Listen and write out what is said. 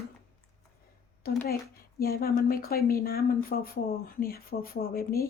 ตอนแรกยายว่ามันไม่ค่อยมีน้ำมันฟอฟอเนี่ยฟอฟอแบบนี้